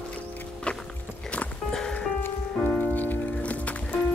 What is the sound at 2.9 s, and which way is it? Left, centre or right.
Music, left.